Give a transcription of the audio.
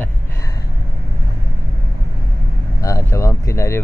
हाँ, तमाम किनारे।